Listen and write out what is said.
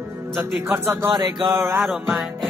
जति खर्च गरे girl, I don't mind.